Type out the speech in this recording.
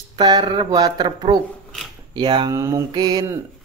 Ster waterproof yang mungkin